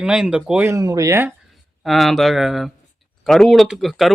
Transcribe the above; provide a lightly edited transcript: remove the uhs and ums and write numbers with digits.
இந்த கோயிலினுடைய அந்த கருவூலத்துக்கு.